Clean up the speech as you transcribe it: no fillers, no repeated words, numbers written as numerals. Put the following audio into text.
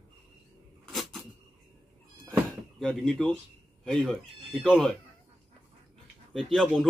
এতিয়া ডিঙিটো হেৰি হয়, শীতল হয়। এতিয়া বন্ধু।